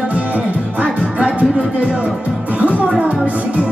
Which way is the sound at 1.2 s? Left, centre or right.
Right.